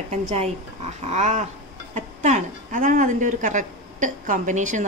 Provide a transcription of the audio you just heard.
കട്ടൻ ചായ, ആഹാ, അതാണ് അതിന്റെ ഒരു കറക്റ്റ് കോമ്പിനേഷൻ.